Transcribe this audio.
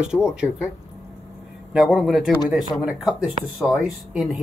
To watch, okay? Now what I'm going to do with this, I'm going to cut this to size in here.